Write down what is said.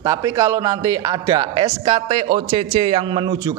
Tapi kalau nanti ada SKT OCC yang menuju